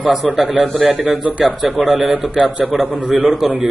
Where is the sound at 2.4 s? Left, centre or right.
Right.